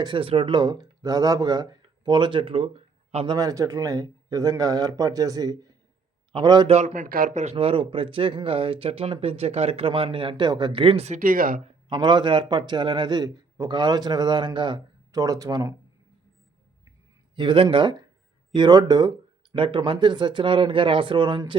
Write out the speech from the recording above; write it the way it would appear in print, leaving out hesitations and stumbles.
Access రోడ్లో దాదాపుగా పూల చెట్లు, అందమైన చెట్లని ఈ విధంగా ఏర్పాటు చేసి అమరావతి డెవలప్మెంట్ కార్పొరేషన్ వారు ప్రత్యేకంగా ఈ చెట్లను పెంచే కార్యక్రమాన్ని, అంటే ఒక గ్రీన్ సిటీగా అమరావతిని ఏర్పాటు చేయాలనేది ఒక ఆలోచన విధానంగా చూడొచ్చు మనం. ఈ విధంగా ఈ రోడ్డు డాక్టర్ మంతెన సత్యనారాయణ గారి ఆశ్రమం నుంచి.